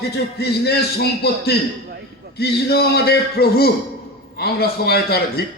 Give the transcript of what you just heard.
কিছু কৃষ্ণের সম্পত্তি, কৃষ্ণ আমাদের প্রভু, আমরা সবাই তার।